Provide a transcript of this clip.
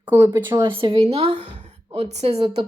Коли почалася війна, оце затопило.